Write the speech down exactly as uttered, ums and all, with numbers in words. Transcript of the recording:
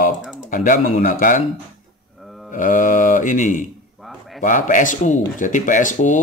Anda menggunakan eh, ini apa, P S U. Jadi P S U.